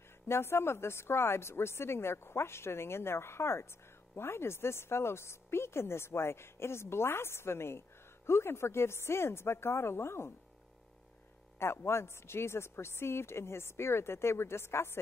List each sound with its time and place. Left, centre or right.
0.3 s a woman's voice: left
11.6 s a woman's voice: left